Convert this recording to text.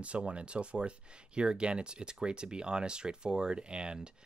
So on and so forth. Here again, it's great to be honest, straightforward, and